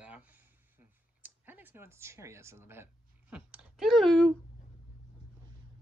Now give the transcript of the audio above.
That makes me want Cheerios a little bit. Toodaloo.